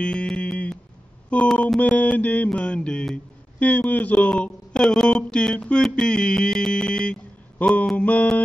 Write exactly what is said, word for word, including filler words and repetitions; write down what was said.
Oh, Monday, Monday, it was all I hoped it would be. Oh, Monday.